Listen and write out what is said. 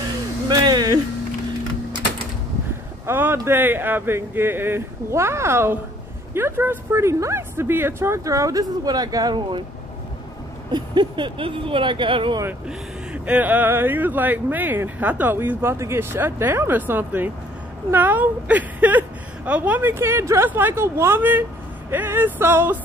Man, all day I've been getting, wow, your dress pretty nice to be a truck driver. This is what I got on. This is what I got on. And he was like, man, I thought we was about to get shut down or something. No. A woman can't dress like a woman. It is so